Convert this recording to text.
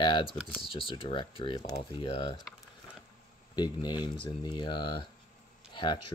Ads, but this is just a directory of all the big names in the